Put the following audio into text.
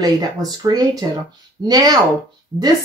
That was created. Now, this